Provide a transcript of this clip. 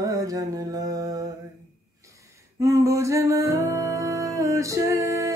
জানলায়। বোঝে না সে।